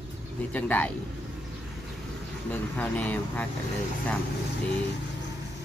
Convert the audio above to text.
เฮ็ดจั่งใด เบิ่งข้าวแนวพากันเลยซ้ำเด้